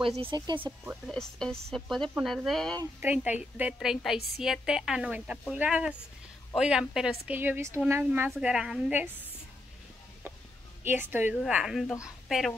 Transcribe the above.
Pues dice que se puede poner de 37 a 90 pulgadas. Oigan, pero es que yo he visto unas más grandes y estoy dudando. Pero